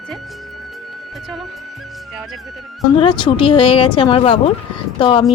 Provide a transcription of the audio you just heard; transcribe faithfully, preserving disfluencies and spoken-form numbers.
তো চলো যাওয়া যাক ভেতরে। বন্ধুরা, ছুটি হয়ে গেছে আমার বাবুর, তো আমি।